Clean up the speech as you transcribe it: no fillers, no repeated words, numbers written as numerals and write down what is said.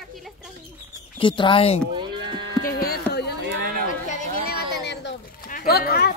Aquí les trajimos. ¿Qué traen? ¿Qué es eso? Yo no. El que adivine va a tener doble. Coca.